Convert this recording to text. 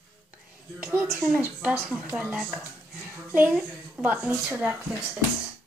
Kneedgum is best nog wel lekker. Alleen wat niet zo lekker is, is.